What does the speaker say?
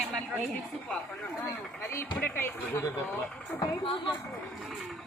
మళ్ళీ రెండు ట్రిప్స్ పోకుండా ఉంటుంది. మరి ఇప్పుడే టైట్.